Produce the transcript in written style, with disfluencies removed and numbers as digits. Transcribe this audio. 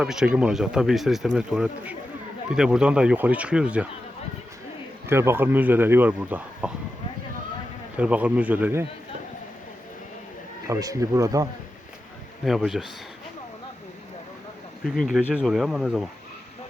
Bir çekim olacak. Tabi ister istemez tuvalettir. Bir de buradan da yukarı çıkıyoruz ya. Diyarbakır müzeleri var burada. Bak. Diyarbakır müzeleri. Tabi şimdi burada ne yapacağız? Bir gün gireceğiz oraya ama ne zaman?